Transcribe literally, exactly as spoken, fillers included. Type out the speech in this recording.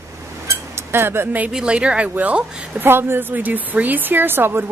Uh, but maybe later I will. The problem is we do freeze here, so I would